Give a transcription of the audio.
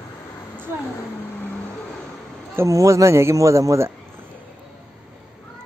का मोजा नं न्ह्याकि, मोजा, मोजा।